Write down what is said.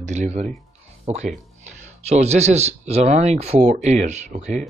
Delivery. Okay, so this is the running for air. Okay.